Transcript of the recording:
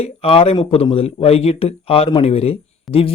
6:30 മുതൽ വൈകിട്ട് 6 മണിവരെ. ദിവ്യ.